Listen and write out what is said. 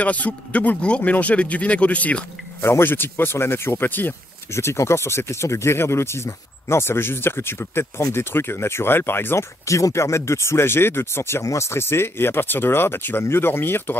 À soupe de boulgour mélangée avec du vinaigre de cidre. Alors moi, je tique pas sur la naturopathie, je tique encore sur cette question de guérir de l'autisme. Non, ça veut juste dire que tu peux peut-être prendre des trucs naturels, par exemple, qui vont te permettre de te soulager, de te sentir moins stressé, et à partir de là, bah, tu vas mieux dormir, tu auras